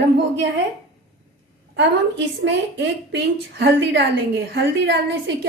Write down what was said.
हो गया है। अब हम इसमें एक पिंच हल्दी डालेंगे। हल्दी डालने से क्या